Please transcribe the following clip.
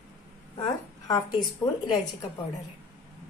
और ½ टीस्पून इलायची का पाउडर है।